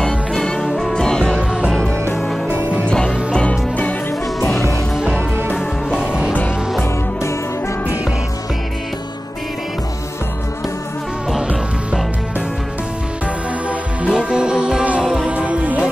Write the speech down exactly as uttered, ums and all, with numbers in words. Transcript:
Yippity-yay.